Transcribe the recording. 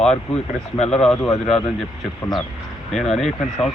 Park ఇక్కడ smell రాదు, అది రాదు అని చెప్పి చెప్తున్నారు. నేను అనేక సంవత్సరాలు.